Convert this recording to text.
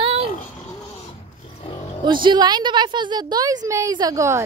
Os de lá ainda vai fazer 2 meses agora.